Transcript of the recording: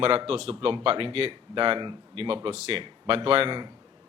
RM524 dan 50 sen. Bantuan